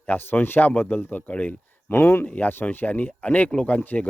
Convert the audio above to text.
या संशयाबद्दल तर कळेल. म्हणून या संशयाने अनेक लोकांचे.